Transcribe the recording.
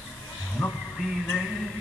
No pide.